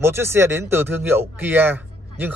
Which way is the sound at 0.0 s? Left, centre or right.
Centre.